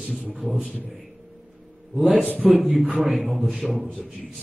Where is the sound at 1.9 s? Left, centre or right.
Centre.